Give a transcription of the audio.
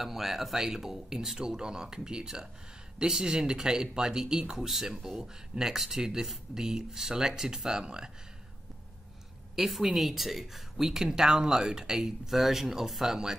Firmware available installed on our computer. This is indicated by the equal symbol next to the selected firmware. If we need to, we can download a version of firmware.